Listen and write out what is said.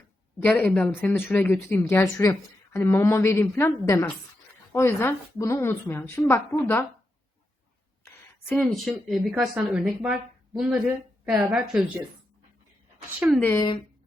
Gel evladım, seni de şuraya götüreyim, gel şuraya hani mama vereyim falan demez. O yüzden bunu unutmayalım. Şimdi bak, burada senin için birkaç tane örnek var. Bunları beraber çözeceğiz. Şimdi.